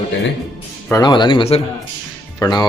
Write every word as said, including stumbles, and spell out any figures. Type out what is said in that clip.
ಪ್ರಣವ್ ಅಲ್ಲ ನಿಮ್ಮ ಹೆಸರು? ಪ್ರಣವ್.